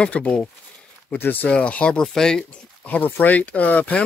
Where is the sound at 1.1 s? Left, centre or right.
Left.